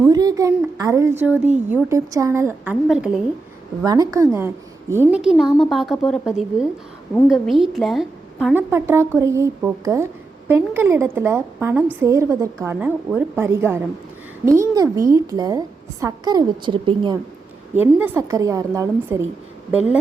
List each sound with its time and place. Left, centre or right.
0.0 s a child's voice: centre
3.8 s a woman's voice: centre
17.7 s a woman's voice: centre